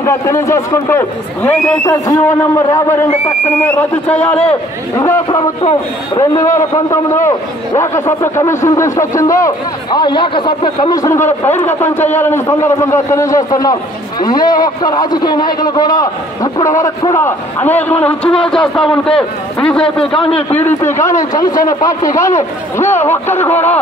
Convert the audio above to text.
తెలియజేసుకుంటూ ఏదైతే GO number 52 తక్షణమే రద్దు చేయాలి. ఇదే ప్రభుత్వం 2019లో ఏకసభ్య కమిషన్ తీసుకొచ్చిందో ఆ ఏకసభ్య కమిషన్ కూడా బహిర్గతం చేయాలని సందర్భంగా తెలియజేస్తున్నాం. ఏ ఒక్క రాజకీయ నాయకులు కూడా ఇప్పటి వరకు కూడా అనేకమైన ఉద్యమాలు చేస్తా ఉంటే బీజేపీ కానీ, టీడీపీ కానీ, జనసేన పార్టీ కానీ ఏ ఒక్కరు కూడా.